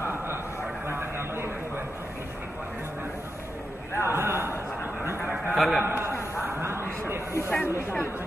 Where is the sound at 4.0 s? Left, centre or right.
Right.